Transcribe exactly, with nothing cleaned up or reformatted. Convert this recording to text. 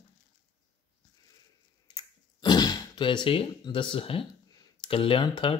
तो ऐसे दस हैं, कल्याण था।